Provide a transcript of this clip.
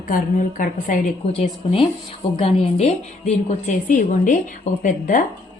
Kurnool, Kadapa side ఎక్కువ చేసుకునే ఉగ్గాని అండి. దీనికి వచ్చేసి ఇవ్వండి ఒక పెద్ద